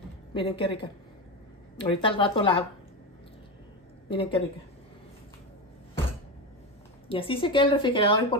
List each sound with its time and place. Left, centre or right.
0.3 s a woman's voice: centre
4.1 s a woman's voice: centre
7.1 s a woman's voice: centre